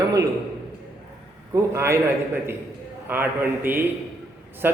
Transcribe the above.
గుణములకు ఆయన అధిపతి. అటువంటి.